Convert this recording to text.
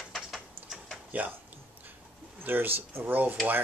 Yeah, there's a row of wire.